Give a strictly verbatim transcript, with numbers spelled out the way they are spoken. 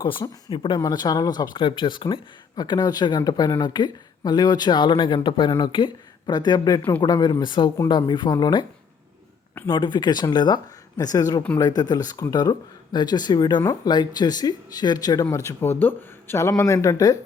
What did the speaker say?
కోసం ఇప్పుడే మన ఛానల్ను సబ్స్క్రైబ్ చేసుకుని పక్కనే వచ్చే గంట పైన నొక్కి, మళ్ళీ వచ్చే ఆల్ అనే గంట పైన నొక్కి ప్రతి అప్డేట్ను కూడా మీరు మిస్ అవ్వకుండా మీ ఫోన్లోనే నోటిఫికేషన్ లేదా మెసేజ్ రూపంలో అయితే తెలుసుకుంటారు. దయచేసి ఈ వీడియోను లైక్ చేసి షేర్ చేయడం మర్చిపోవద్దు. చాలామంది ఏంటంటే.